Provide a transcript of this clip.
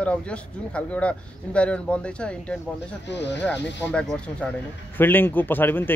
तर अब जस जुन खालको एउटा इन्भाइरोमेन्ट बन्दैछ, इन्टेन्ट बन्दैछ, त्यो हेरेर हामी कमब्याक गर्छौँ चाँडै नै। फिल्डिङको पछाडि पनि।